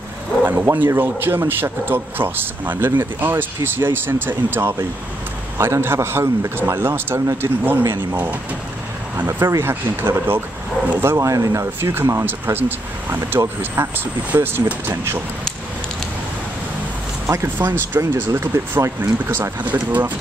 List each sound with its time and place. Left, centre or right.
0.5 s speech: right
7.2 s speech: right
11.8 s speech: right
17.6 s speech: right